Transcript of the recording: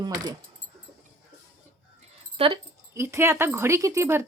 मध्ये. तर इथे आता घडी किती भरते?